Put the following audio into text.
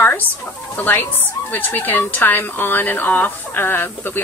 The lights, which we can time on and off, but we